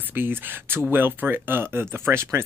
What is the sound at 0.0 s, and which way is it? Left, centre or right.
Speech, right.